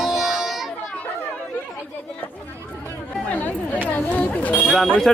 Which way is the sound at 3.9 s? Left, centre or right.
Left.